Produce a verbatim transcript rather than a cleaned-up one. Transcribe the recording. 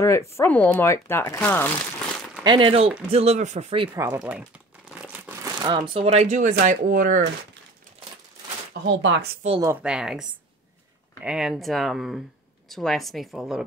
It from Walmart dot com, and it'll deliver for free probably. Um, so what I do is I order a whole box full of bags, and um, to last me for a little